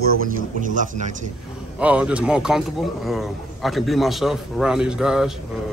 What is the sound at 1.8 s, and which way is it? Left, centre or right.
A man's voice, centre.